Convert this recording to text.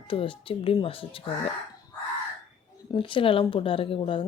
வச்சு இப்படி மசிச்சுக்கோங்க. மிக்சிலெல்லாம் போட்டு அரைக்கக்கூடாதுங்க.